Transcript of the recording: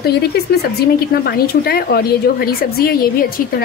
तो ये देखिए इसमें सब्जी में कितना पानी छूटा है और ये जो हरी सब्जी है ये भी अच्छी तरह।